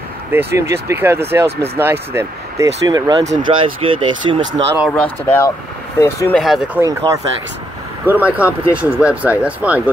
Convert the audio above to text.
They assume just because the salesman's nice to them. They assume it runs and drives good. They assume it's not all rusted out. They assume it has a clean Carfax. Go to my competition's website. That's fine. Go.